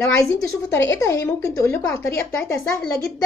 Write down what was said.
لو عايزين تشوفوا طريقتها هي ممكن تقول لكم على الطريقة بتاعتها، سهلة جدا.